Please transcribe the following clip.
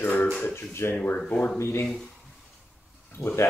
At your January board meeting. With that.